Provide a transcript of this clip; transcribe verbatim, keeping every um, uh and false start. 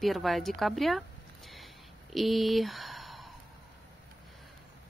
первое декабря. И